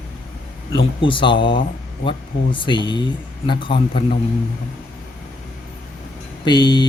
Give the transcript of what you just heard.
หลวงปู่สอวัดโพสีนครพนมครับ ปี